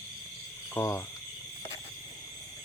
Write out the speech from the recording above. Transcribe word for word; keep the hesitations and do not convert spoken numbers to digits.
ก็